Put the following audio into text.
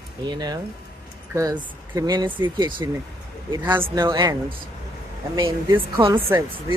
You know, because community kitchen, it has no end. I mean, this concept,